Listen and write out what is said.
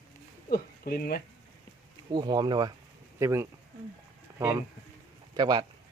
กลิ่นไหม อู้หอมเลยวะเจ๊พึ่ง หอม จักบาท